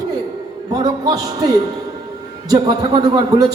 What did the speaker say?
বড় কষ্টের যে কথা কতবার বলেছে।